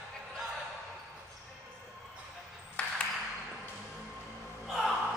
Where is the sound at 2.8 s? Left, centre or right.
Centre.